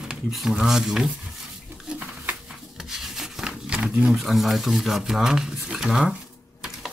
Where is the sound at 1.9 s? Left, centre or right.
Right.